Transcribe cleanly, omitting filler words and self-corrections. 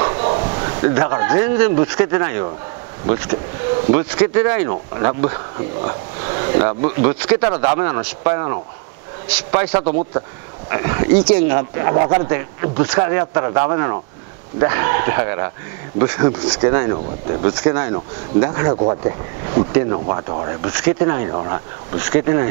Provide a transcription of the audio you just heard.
だから全然ぶつけてないよ。ぶつけてないの。ぶつけたらダメなの。失敗なの。失敗したと思った。意見が分かれてぶつかり合ったらダメなの。だからぶつけないの、こうやってぶつけないの。だからこうやって言ってんの。こうやって俺ぶつけてないの。ぶつけてない。